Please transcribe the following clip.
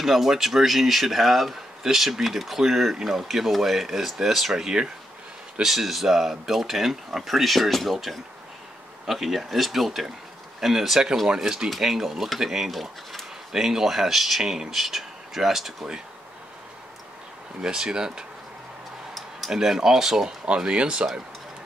Now, which version you should have? This should be the clear, you know, giveaway is this right here. This is built in. I'm pretty sure it's built in. Okay, yeah, it's built in. And then the second one is the angle. Look at the angle. The angle has changed drastically. You guys see that? And then also on the inside.